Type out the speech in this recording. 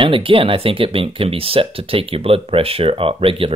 And again, I think it can be set to take your blood pressure regular.